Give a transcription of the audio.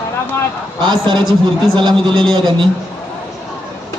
5 थराची फिरती सलामी दिलेली आहे त्यांनी.